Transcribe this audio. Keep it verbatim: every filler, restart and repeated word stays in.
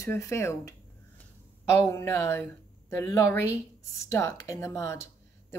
To a field. Oh no, the lorry stuck in the mud. The